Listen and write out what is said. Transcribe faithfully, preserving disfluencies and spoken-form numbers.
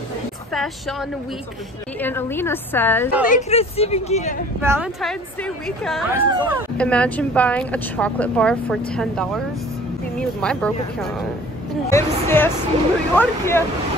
Fashion Week. And Alina says, красивенькие. Valentine's Day weekend. Imagine buying a chocolate bar for ten dollars. Be me with my broke account. Здесь, в Нью-Йорке.